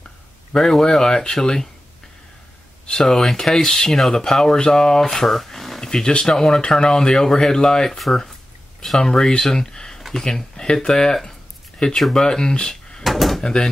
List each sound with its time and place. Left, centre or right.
0.6 s speech: centre
3.1 s speech: centre
5.9 s speech: centre
9.0 s speech: centre
9.9 s a sound: centre
10.2 s speech: centre
13.0 s drawer open or close: centre
13.4 s speech: centre